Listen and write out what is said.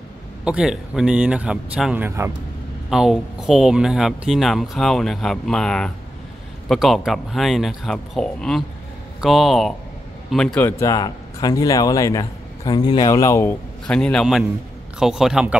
โอเค วันนี้นะครับช่างนะครับ เอาโคมนะครับที่น้ำเข้านะครับมา ประกอบกับให้นะครับผม ก็ มันเกิดจากครั้งที่แล้วอะไรนะ ครั้งที่แล้วมันเขาทำกับ